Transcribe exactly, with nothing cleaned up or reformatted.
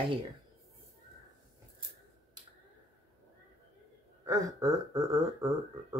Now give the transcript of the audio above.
Here. Er, er, er, er, er, er.